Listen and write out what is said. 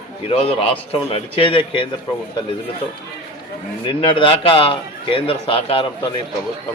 ఈరోజు రాష్ట్రం నడిచేదే కేంద్ర ప్రభుత్వ నిధులతో. నిన్నటిదాకా కేంద్ర సహకారంతోనే ప్రభుత్వం.